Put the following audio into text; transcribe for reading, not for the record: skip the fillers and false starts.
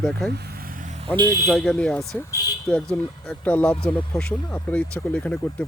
দেখাই, অনেক জায়গা নিয়ে আছে। তো একটা লাভজনক ফসল, আপনারা ইচ্ছা করলে এখানে করতে।